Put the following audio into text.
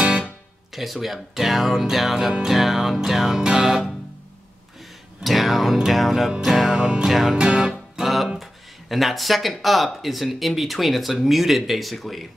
Okay, so we have down, down, up, down, down, up, down, down, up, down, down, up, up. And that second up is an in-between. It's a muted, basically.